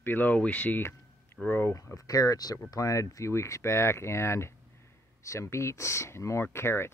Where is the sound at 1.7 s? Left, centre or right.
Left.